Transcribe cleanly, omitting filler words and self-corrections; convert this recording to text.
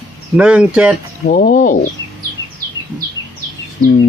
17 โอ้